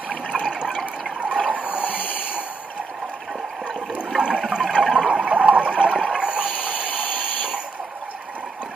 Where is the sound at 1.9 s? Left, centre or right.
Left.